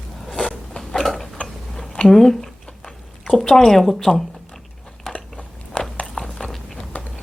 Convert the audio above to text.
곱창이에요, 곱창.